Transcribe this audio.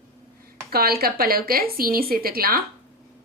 1/4 cup அளவுக்கு சீனி சேர்த்துக்கலாம்.